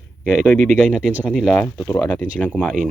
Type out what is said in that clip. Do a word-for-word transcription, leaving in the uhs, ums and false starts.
Kaya ito ibibigay natin sa kanila, tuturuan natin silang kumain.